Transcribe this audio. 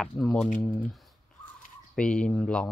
មុនពីម្លង។